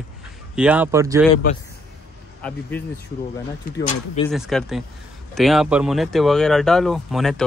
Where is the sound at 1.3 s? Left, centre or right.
Centre.